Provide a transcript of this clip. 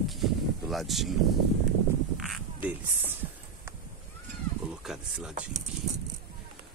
Aqui, do ladinho deles. Vou colocar desse ladinho aqui.